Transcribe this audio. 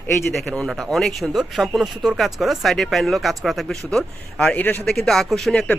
এই যে দেখেন ওড়নাটা অনেক সুন্দর, সম্পূর্ণ সুতোর কাজ করা, সাইডের প্যানেলও কাজ করা থাকবে সুতোর। আর এটার সাথে কিন্তু আকর্ষণীয় একটা